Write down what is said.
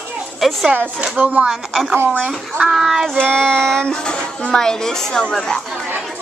It says the one and only Ivan Mighty Silverback.